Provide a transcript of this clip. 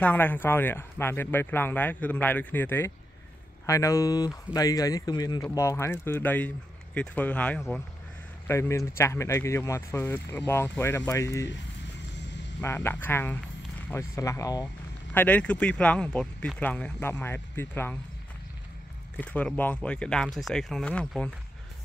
ប្លង់ដែរខាងក្រោយនេះបាទមាន3ប្លង់ដែរគឺតម្លៃដូចគ្នាទេហើយនៅដីកន្លែងនេះគឺមានរបងហើយគឺដីគេធ្វើហើយបងប្អូនតែមានម្ចាស់មានអីគេយកមកធ្វើរបងធ្វើអីដើម្បីបាទដាក់ខាងឲ្យស្រឡះល្អហើយដីនេះគឺ2ប្លង់បងប្អូន2ប្លង់នេះ10ម៉ែត្រ2ប្លង់គេធ្វើរបងធ្វើអីគេដាំស្អីស្អីក្នុងហ្នឹងបងប្អូន។